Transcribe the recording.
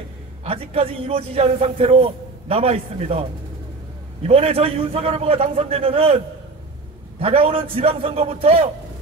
아직까지 이루어지지 않은 상태로 남아 있습니다. 이번에 저희 윤석열 후보가 당선되면은 다가오는 지방선거부터